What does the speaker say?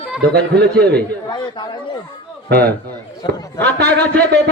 দোকান খুলেছি আমি। হ্যাঁ। আতা গাছে।